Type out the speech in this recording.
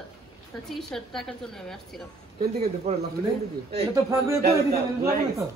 তার চিকিৎসার টাকার জন্য আমি আসছিলাম। কেন্দ্রে কেন্দ্রে পরে লাস্টে কেন্দ্রে দিয়ে। এটা তো ফাঁক করে দিছেন, লাগবে তো।